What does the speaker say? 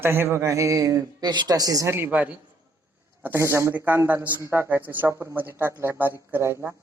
आता हे बघा, हे पेस्ट अशी झाली बारीक. आता ह्याच्यामध्ये कांदा लसूण टाकायचं, चॉपरमध्ये टाकलाय बारीक करायला.